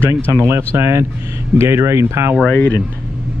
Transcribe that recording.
Drinks on the left side, Gatorade and Powerade and